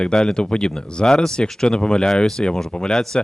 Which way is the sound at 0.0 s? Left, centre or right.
Centre.